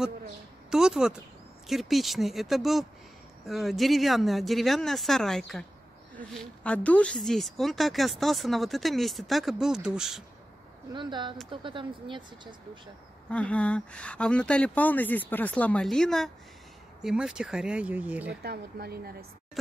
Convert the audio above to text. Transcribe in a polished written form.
Вот тот вот кирпичный, это был деревянная сарайка. Угу. А душ здесь, он так и остался на вот этом месте, так и был душ. Ну да, но только там нет сейчас душа. Ага. А в Натальи Павловны здесь поросла малина, и мы втихаря ее ели. Вот там вот малина растет.